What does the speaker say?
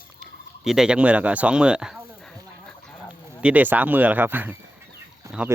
ติดได้จักมือแล้วก็2 มือ ติดได้3 มือแล้วครับ เขาไป